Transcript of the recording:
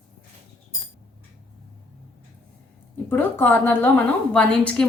ఇప్పుడు కార్నర్లో మనం 1 ఇంచ్కి